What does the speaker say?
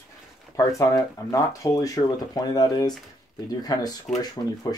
parts on it. I'm not totally sure what the point of that is. They do kind of squish when you push.